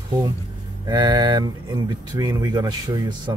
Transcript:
Home, and in between we're gonna show you some.